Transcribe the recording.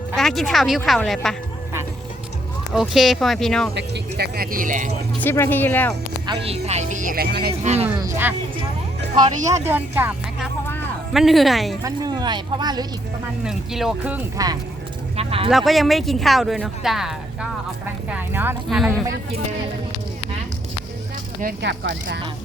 ไปหากินข้าวหิวข้าวอะไรปะ ค่ะ โอเคพ่อแม่พี่น้อง จักนาทีแหละ 10 นาทีแล้ว เอาอีกถ่ายไปอีกเลยให้มันได้5 นาทีอ่ะขออนุญาตเดินกลับนะคะ เพราะว่า มันเหนื่อย มันเหนื่อย เพราะว่าเหลืออีกประมาณ1กิโลครึ่งค่ะนะคะ เราก็ยังไม่ได้กินข้าวด้วยเนาะ จ้าก็ออกกำลังกายเนาะนะคะ เรายังไม่ได้กินเลยนะเดินกลับก่อนจ้า